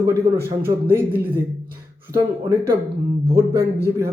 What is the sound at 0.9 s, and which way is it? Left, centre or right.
Speech, centre.